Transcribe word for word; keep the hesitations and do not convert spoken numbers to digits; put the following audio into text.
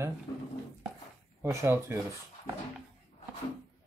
Boşaltıyoruz.